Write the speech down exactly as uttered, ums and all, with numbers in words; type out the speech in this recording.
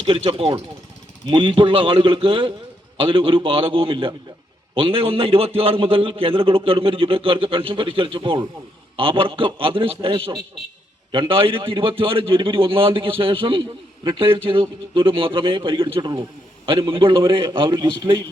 പരിഷ്കരിച്ചപ്പോൾ മുൻപുള്ള ആളുകൾക്ക് അതിൽ ഒരു ബാധകവുമില്ല. ഒന്ന് ഒന്ന് ഇരുപത്തിയാറ് മുതൽ കേന്ദ്ര ഗവൺമെന്റ് ജീവനക്കാർക്ക് പെൻഷൻ പരിഷ്കരിച്ചപ്പോൾ അവർക്ക് അതിനുശേഷം രണ്ടായിരത്തി ഇരുപത്തി ആറ് ജനുവരി ഒന്നാം തീയതിക്ക് ശേഷം റിട്ടയർ ചെയ്തവർ മാത്രമേ പരിഗണിച്ചിട്ടുള്ളൂ. അതിന് മുൻപുള്ളവരെ ആ ഒരു ലിസ്റ്റിലേ.